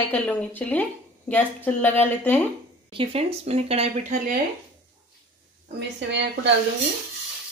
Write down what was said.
कर लूँगी। चलिए गैस लगा लेते हैं। देखिए फ्रेंड्स, मैंने कढ़ाई बिठा लिया है। मैं सेवैयाँ को डाल दूँगी।